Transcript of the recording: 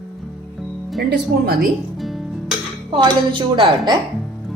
2 spoon മതി. ഓയിലൊന്ന് ചൂടാകട്ടെ.